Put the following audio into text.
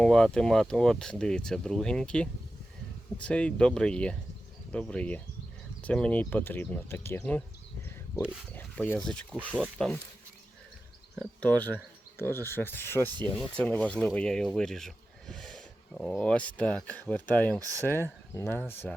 Мати. От, дивіться, другенький. Цей добре є. Добре є. Це мені й потрібно таке. Ну, ой, по язичку що там? Тоже щось є. Ну, це не важливо, я його виріжу. Ось так. Вертаємо все назад.